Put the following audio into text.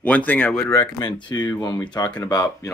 One thing I would recommend too, when we're talking about,